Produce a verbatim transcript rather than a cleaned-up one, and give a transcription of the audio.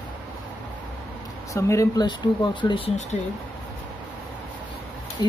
Samarium plus two oxidation state.